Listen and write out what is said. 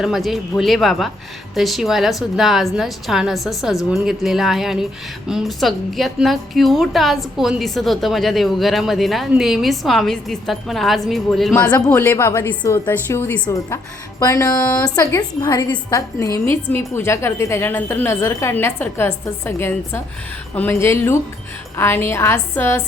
माझे भोले बाबा, तर शिवाला सुद्धा आज ना छान असं सजवून घेतलेलं आहे. आणि सगळ्यात ना क्यूट आज कोण दिसत होतं माझ्या देवघरामध्ये ना, नेहमी स्वामीच दिसतात, पण आज मी बोलेल माझा भोले बाबा दिसत होता, शिव दिसत होता, पण सगळेच भारी दिसतात. नेहमीच मी पूजा करते, त्याच्यानंतर नजर काढण्यासारखं असतं सगळ्यांचं म्हणजे लुक. आणि आज.